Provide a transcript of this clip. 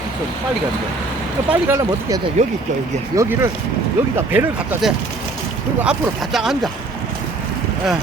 좀 빨리 가는 거야. 빨리 가려면 어떻게 해야 돼? 여기 있죠, 여기. 여기다 배를 갖다 대. 그리고 앞으로 바짝 앉아. 예.